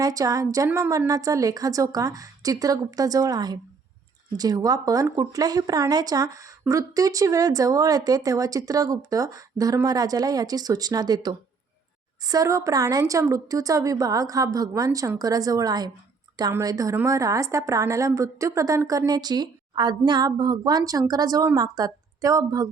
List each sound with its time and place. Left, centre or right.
0.0 s speech: right
5.0 s speech: right
12.2 s a woman's voice: right
16.6 s a woman's voice: right
19.1 s a woman's voice: right